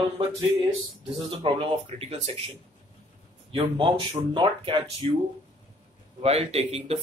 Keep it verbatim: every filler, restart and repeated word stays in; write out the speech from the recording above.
Number three is, this is the problem of critical section. Your mom should not catch you while taking the